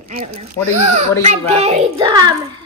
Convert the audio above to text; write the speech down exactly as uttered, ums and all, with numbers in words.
I don't know. What are you What are you I wrapping? Buried them.